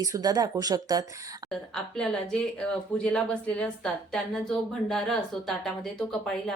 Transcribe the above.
सुद्धा दाखवू शकतात. तर आपल्याला जे पूजेला बसलेले असतात त्यांना जो भंडारा असतो ताटामध्ये तो कपाळी.